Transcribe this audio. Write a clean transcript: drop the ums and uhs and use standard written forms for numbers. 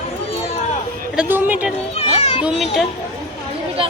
এটা 2 metre, 2 metre.